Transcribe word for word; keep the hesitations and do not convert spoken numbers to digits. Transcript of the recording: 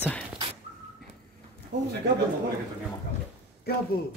Oh, Gabbo, Gabbo, torniamo a casa. Gabbo.